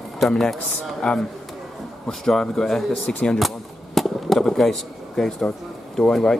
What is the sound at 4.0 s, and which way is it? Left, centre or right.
Speech, centre.